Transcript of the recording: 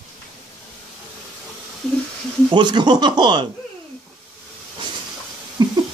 What's going on?